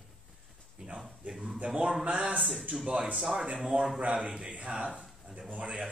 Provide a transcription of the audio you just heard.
You know, the more massive two bodies are, the more gravity they have, and the more they